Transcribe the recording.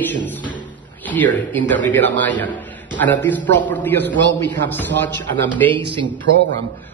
Here in the Riviera Maya. And at this property as well, we have such an amazing program.